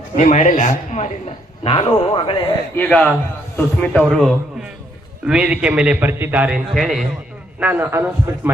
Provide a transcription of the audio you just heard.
ನೀ ಮಾಡಿಲ್ಲ? ಮಾಡಿಲ್ಲ. ನಾನು ಆಗಲೇ ಈಗ ಸುಸ್ಮಿತ್ ಅವರು ವೇದಿಕೆ ಮೇಲೆ ಬರ್ತಿದ್ದಾರೆ ಅಂತ ಹೇಳಿ ನಾನು ಅನೌನ್ಸ್ಮೆಂಟ್.